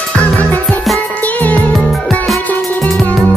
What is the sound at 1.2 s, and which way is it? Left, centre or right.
Music, left.